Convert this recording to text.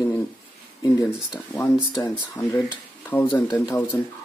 In Indian system, one stands 100,000, 10,000.